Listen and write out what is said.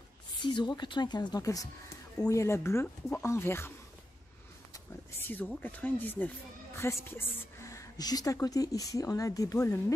6,95 €. Donc, où il y a la bleue ou en vert. Voilà, 6,99 €, 13 pièces. Juste à côté, ici, on a des bols.